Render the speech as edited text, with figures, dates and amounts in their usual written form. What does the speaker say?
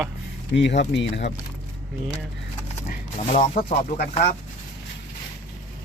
มีครับมีนะครับ นี่ เรามาลองทดสอบดูกันครับ